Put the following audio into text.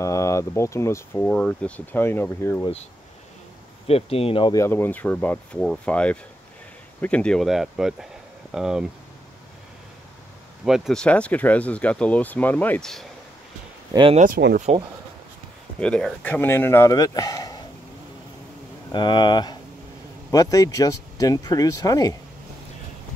The Bolton was 4. This Italian over here was 15. All the other ones were about 4 or 5. We can deal with that, but the Saskatraz has got the lowest amount of mites, and that's wonderful. Here they are coming in and out of it. But they just didn't produce honey.